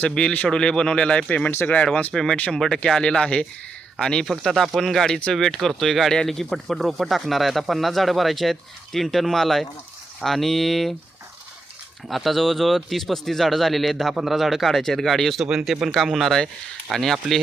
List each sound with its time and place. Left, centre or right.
0.2 s speech: left
1.6 s speech: left
2.1 s speech: centre
12.0 s speech: centre